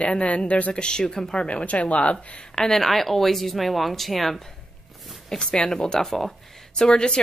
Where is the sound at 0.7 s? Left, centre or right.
Left.